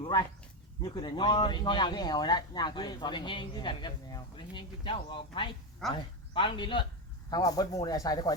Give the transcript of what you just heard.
ໄປ ນີ້ຄືຍ່อย่างคือแอวได้ ย่างคือ บ่ได้แฮงคือกันกับ บ่ได้แฮงคือเจ้า เอาไผ ปาลงดินโลด ทางว่าเบิดหมู่นี่อาศัยแต่ข่อย